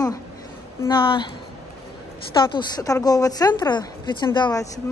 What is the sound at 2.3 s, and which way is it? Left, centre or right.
Speech, centre.